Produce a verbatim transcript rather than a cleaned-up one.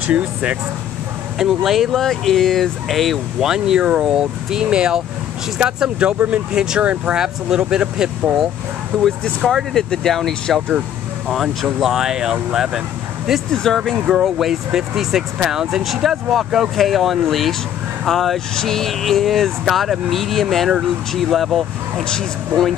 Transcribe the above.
Two six. And Layla is a one-year-old female. She's got some Doberman Pinscher and perhaps a little bit of Pit Bull, who was discarded at the Downey shelter on July eleventh. This deserving girl weighs fifty-six pounds, and she does walk okay on leash. Uh, she is got a medium energy level, and she's going